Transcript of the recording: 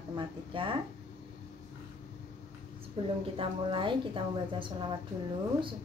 Matematika. Sebelum kita mulai, kita membaca sholawat dulu.